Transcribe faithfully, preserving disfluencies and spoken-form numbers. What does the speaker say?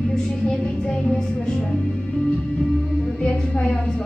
Już ich nie widzę i nie słyszę. Lwię trwającą.